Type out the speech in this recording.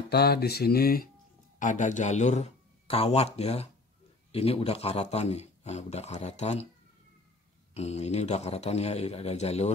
Ternyata di sini ada jalur kawat ya. Ini udah karatan nih. Nah, udah karatan. Ini udah karatan ya, ada jalur.